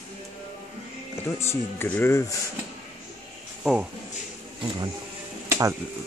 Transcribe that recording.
I don't see Groove. Oh, hold on.